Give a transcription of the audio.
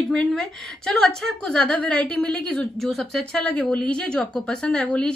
में। चलो अच्छा है, आपको ज्यादा वैरायटी मिलेगी, जो सबसे अच्छा लगे वो लीजिए, जो आपको पसंद है वो लीजिए।